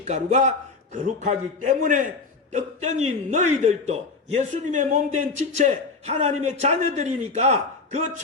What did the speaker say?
가루가 거룩하기 때문에 떡덩이 너희들도 예수님의 몸된 지체 하나님의 자녀들이니까 그.